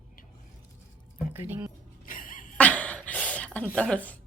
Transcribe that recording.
그림 안 떨어져.